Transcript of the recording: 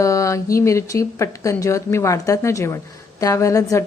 ही मिरची पटकन जेव्हा तुम्ही वाढतात ना जेवण, त्यावेळेला.